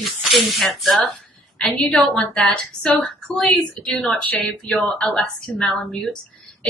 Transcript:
Skin cancer, and you don't want that. So please do not shave your Alaskan Malamute.